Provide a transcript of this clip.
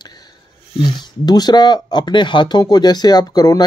दूसरा, अपने हाथों को जैसे आप कोरोना